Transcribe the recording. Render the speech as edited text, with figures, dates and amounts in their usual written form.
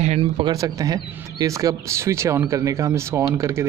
Hand में पकड़ सकते हैं। ये इसका स्विच है ऑन करने का, हम इसको ऑन करके।